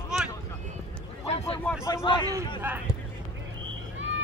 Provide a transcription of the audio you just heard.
1.1, 1.1.